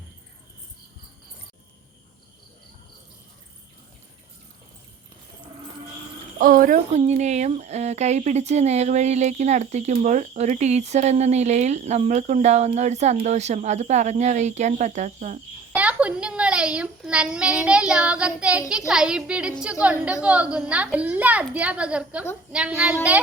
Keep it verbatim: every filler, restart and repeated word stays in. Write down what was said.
ഓരോ കുഞ്ഞിനെയും ഏഹ്, കൈപിടിച്ച് നേർവഴിയിലേക്ക് നടത്തിക്കുമ്പോൾ ഒരു ടീച്ചർ എന്ന നിലയിൽ നമ്മൾക്കുണ്ടാവുന്ന ഒരു സന്തോഷം അത് പറഞ്ഞറിയിക്കാൻ പറ്റാത്തതാണ്. എല്ലാ കുഞ്ഞുങ്ങളെയും നന്മയുടെ ലോകത്തേക്ക് കൈപിടിച്ചു കൊണ്ടുപോകുന്ന എല്ലാ അധ്യാപകർക്കും ഞങ്ങളുടെ.